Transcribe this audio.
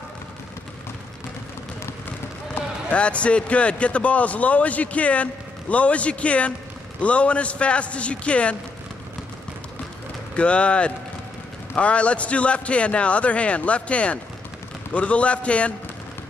That's it, good. Get the ball as low as you can, low as you can, low and as fast as you can. Good. All right, let's do left hand now. Other hand, left hand. Go to the left hand.